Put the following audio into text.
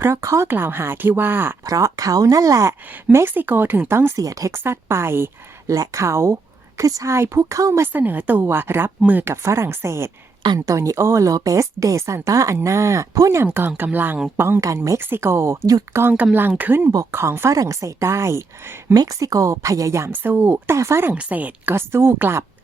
เพราะข้อกล่าวหาที่ว่า เพราะเขานั่นแหละ เม็กซิโกถึงต้องเสียเท็กซัสไป และเขาคือชายผู้เข้ามาเสนอตัวรับมือกับฝรั่งเศส อันโตนิโอ โลเปส เดซานตาอันนา ผู้นำกองกำลังป้องกันเม็กซิโก หยุดกองกำลังขึ้นบกของฝรั่งเศสได้ เม็กซิโกพยายามสู้ แต่ฝรั่งเศสก็สู้กลับ